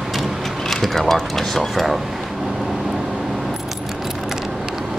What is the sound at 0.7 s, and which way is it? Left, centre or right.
Speech, centre.